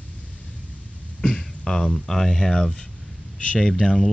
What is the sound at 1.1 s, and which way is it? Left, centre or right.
Speech, left.